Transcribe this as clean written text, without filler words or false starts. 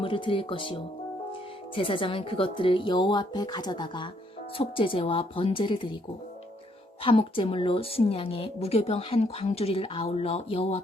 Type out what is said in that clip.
드릴 것이요. 제사장은 그것들을 여호와 앞에 가져다가 속죄제와 번제를 드리고 화목제물로 숫양의 무교병 한 광주리를 아울러 여호와.